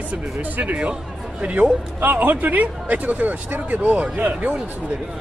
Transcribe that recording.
住んでる？してるよ。え、寮？あ、本当に？え、違う違う、してるけど、寮に住んでる。